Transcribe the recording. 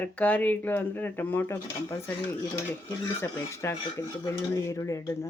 ತರಕಾರಿಗಳು ಅಂದರೆ tomato compulsory, ಈರುಳ್ಳಿ ಸ್ವಲ್ಪ ಎಕ್ಸ್ಟ್ರಾ ಹಾಕ್ಬೇಕು ಇದಕ್ಕೆ. ಬೆಳ್ಳುಳ್ಳಿ, ಈರುಳ್ಳಿ ಎರಡನ್ನೂ.